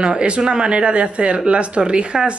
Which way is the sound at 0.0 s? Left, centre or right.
Right.